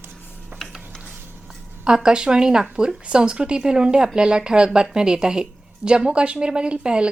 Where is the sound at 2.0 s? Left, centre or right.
Right.